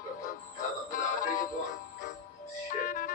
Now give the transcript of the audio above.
ഞാൻ നമുക്ക് നാളെ കഴിഞ്ഞ് പോവാം. ശരി.